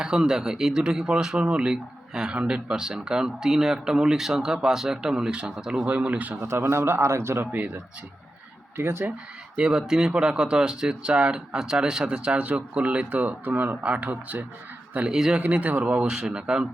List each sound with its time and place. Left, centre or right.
0.0 s speech: centre
5.9 s speech: right
6.4 s a man's voice: right
7.5 s speech: right
8.7 s speech: right
9.6 s speech: centre
15.1 s speech: centre
15.4 s speech: right
16.0 s speech: centre